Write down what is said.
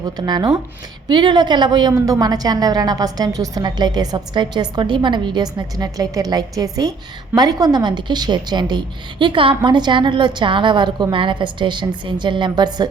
చేయబోతున్నాను. వీడియోలోకి వెళ్ళబోయే ముందు మన ఛానల్ ఎవరైనా ఫస్ట్ టైం చూస్తున్నట్లయితే సబ్స్క్రైబ్ చేసుకోండి. మన వీడియోస్ నచ్చినట్లయితే లైక్ చేసి మరికొంతమందికి షేర్ చేయండి. ఇక మన ఛానల్లో చాలా వరకు manifestations, Angel numbers,